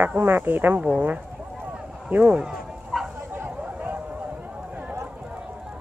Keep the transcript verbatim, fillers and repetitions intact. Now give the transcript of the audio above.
Akong makita ang bunga. Yun.